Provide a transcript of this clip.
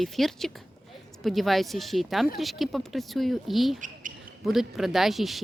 Ефірчик. Сподіваюся, ще й там трішки попрацюю і будуть продажі ще.